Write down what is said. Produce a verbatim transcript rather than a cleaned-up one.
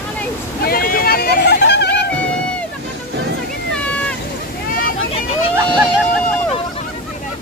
Yay! Nakatungtong sa gitna!